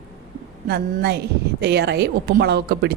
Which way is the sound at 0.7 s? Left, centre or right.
Right.